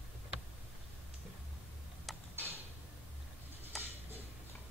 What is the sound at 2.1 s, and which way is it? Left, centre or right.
Tick-tock, centre.